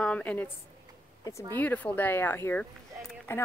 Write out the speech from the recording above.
And it's a beautiful day out here. And